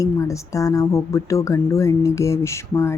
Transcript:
ಮಾಡಿಸ್ತಾ ನಾವು ಹೋಗ್ಬಿಟ್ಟು ಗಂಡು ಹೆಣ್ಣಿಗೆ ವಿಶ್ ಮಾಡಿ.